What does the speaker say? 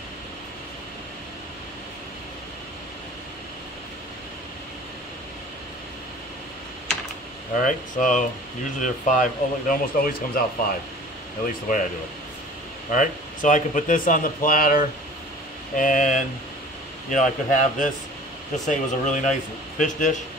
All right, so usually they're five. Oh, it almost always comes out five, at least the way I do it. All right, so I could put this on the platter, and I could have this, just say it was a really nice fish dish.